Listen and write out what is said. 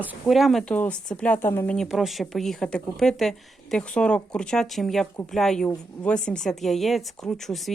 З курями, то з цыплятами мені проще поїхати купити тих 40 курчат, чим я купляю 80 яєць, кручу свій.